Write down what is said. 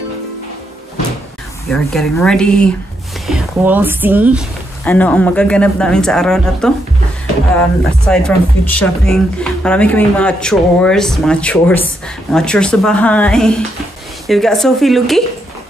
We are getting ready. We'll see ano ang magaganap namin sa araw na to. Aside from food shopping, marami kaming mga chores, mga chores, mga chores sa bahay. You've got Sophie Lucky?